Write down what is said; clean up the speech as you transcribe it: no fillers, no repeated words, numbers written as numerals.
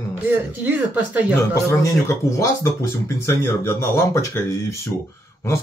И телевизор постоянно. Да, по сравнению, как у вас, допустим, пенсионеров, где одна лампочка и все. У нас.